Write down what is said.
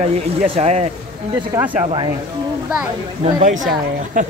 ये इंडिया से आया है। इंडिया से कहाँ से आप आए हैं? मुंबई। मुंबई से आए हैं।